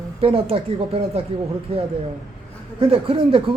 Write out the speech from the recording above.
빼놨다 끼고 빼놨다 끼고 그렇게 해야 돼요. 근데 그런데 그거.